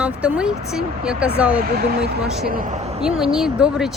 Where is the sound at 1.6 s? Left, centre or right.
Right.